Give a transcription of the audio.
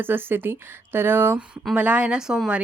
असते ती. तर मला आहे ना सोमवारी.